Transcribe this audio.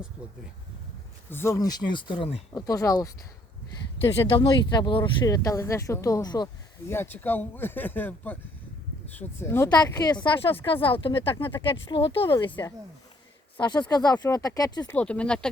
Розплод, диви. З зовнішньої сторони. От, пожалуйста. Ти вже давно їх треба було розширити, але за що того, що. Я чекав, що це. Ну так Саша сказав, то ми так на таке число готувалися. Да. Саша сказав, що на таке число, то ми на